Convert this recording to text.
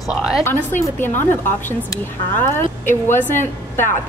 Claude. Honestly, with the amount of options we have, it wasn't that